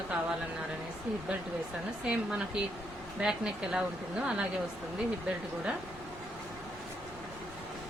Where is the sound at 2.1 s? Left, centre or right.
Centre.